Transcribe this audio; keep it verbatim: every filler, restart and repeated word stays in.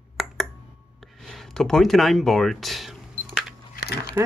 two point nine volt.